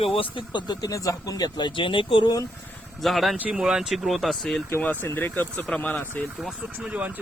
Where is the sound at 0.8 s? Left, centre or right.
Left.